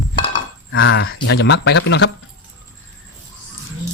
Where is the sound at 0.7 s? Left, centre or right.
Left.